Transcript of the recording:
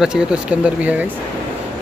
चाहिए तो इसके अंदर भी है गाइस।